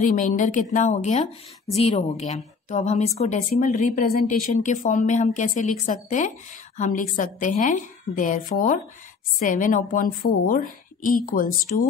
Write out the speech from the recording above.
Reminder कितना हो गया, 0 हो गया। तो अब हम इसको डेसिमल रिप्रेजेंटेशन के फॉर्म में हम कैसे लिख सकते हैं, हम लिख सकते हैं therefore 7/4 equals to.